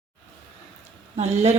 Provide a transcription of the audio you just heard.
നല്ലൊരു.